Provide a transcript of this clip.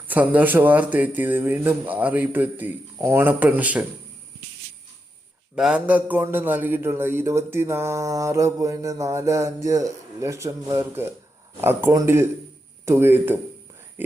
സന്തോഷ വാർത്ത എത്തിയത്. വീണ്ടും അറിയിപ്പെത്തി. ഓണ pension. Bank account നൽകിയിട്ടുള്ള 26.45 ലക്ഷം പേർക്ക് അക്കൗണ്ടിൽ തുകയെത്തും.